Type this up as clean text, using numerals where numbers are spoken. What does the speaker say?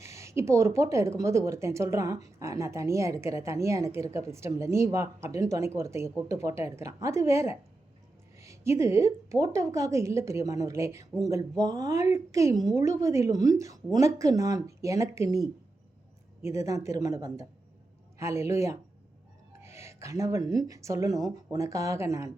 இப்போ ஒரு ஃபோட்டோ எடுக்கும்போது ஒருத்தன் சொல்கிறான், நான் தனியாக எடுக்கிறேன், தனியாக எனக்கு இருக்க இஷ்டம் இல்லை, நீ வா அப்படின்னு துணைக்கு ஒருத்தையை கூப்பிட்டு ஃபோட்டோ எடுக்கிறான். அது வேற. இது போட்டோவுக்காக இல்லை பிரியமானவர்களே. உங்கள் வாழ்க்கை முழுவதிலும் உனக்கு நான், எனக்கு நீ, இதுதான் திருமண பந்தம். ஹல்லேலூயா. கணவன் சொல்லணும், உனக்காக நான்.